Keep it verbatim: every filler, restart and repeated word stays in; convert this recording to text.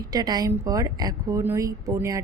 একটা টাইম পর এখন ওই পৌনে আট।